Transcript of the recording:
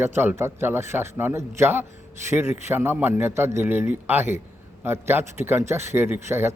चालतात. त्याला शासनानं ज्या शेअर रिक्षांना मान्यता दिलेली आहे त्याच ठिकाणच्या शेअर रिक्षा ह्या.